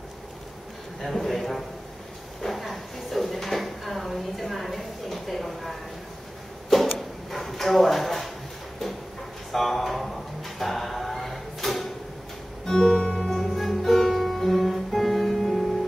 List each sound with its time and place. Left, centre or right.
1.0 s a man's voice: centre
2.4 s drawer open or close: centre
7.2 s drawer open or close: centre
9.5 s a sound: centre
12.6 s music: centre
13.3 s music: centre